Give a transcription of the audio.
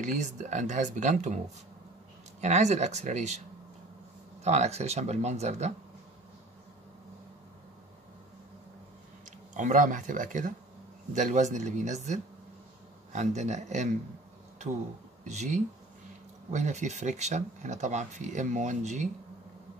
Released and has begun to move. يعني عايز ال acceleration. طبعا ال acceleration بالمنظر ده عمرها ما هتبقى كده. ده الوزن اللي بينزل، عندنا M2G، وهنا في friction، هنا طبعا في M1G.